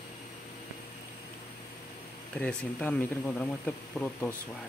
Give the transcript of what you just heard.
300 micro encontramos este protozoario.